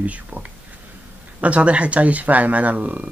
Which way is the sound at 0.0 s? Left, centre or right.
Right.